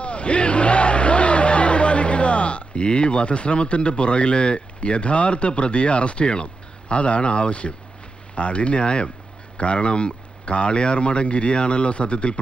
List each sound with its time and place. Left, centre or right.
0.0 s speech: left